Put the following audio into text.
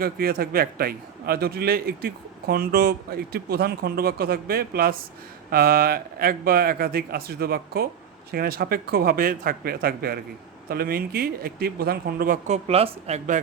ক্রিয়া থাকবে একটাই। আর জটিলে একটি প্রধান খণ্ডবাক্য থাকবে প্লাস এক বা একাধিক আশ্রিত বাক্য সেখানে সাপেক্ষভাবে থাকবে আর কি। তাহলে মেইন কি, একটি প্রধান খণ্ডবাক্য প্লাস এক বা।